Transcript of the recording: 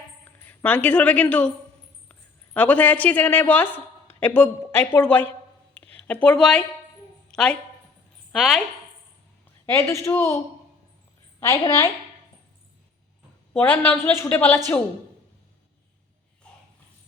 Monkey ধরবে কিন্তু। আর কোথায় যাচ্ছিস? এখানে বস। এই পড়বো, আয়, এই পড়বো, আয় আয় আয়। এই দুষ্টু, আয় এখানে আয়। পড়ার নাম শুনে ছুটে পালাচ্ছে ও।